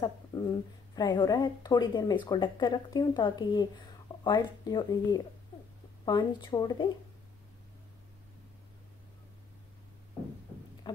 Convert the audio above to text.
Fry हो रहा है। थोड़ी देर में इसको ढक कर रखती हूँ ताकि ये ऑयल जो ये पानी छोड़ दे। अब।